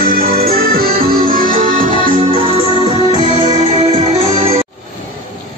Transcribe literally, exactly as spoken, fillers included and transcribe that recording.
(no speech)